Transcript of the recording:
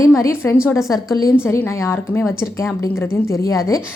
அதே மாதிரி ஃப்ரெண்ட்ஸோட சர்க்கிள்லேயும் சரி, நான் யாருக்குமே வச்சுருக்கேன் அப்படிங்கிறதையும் தெரியாது.